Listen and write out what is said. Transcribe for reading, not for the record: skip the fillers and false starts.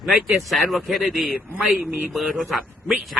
ใน 700,000กว่าเคส ID ไม่มีเบอร์โทรศัพท์มิจฉา